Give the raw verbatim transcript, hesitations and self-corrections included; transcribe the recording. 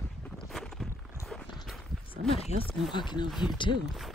Somebody else been walking over here too.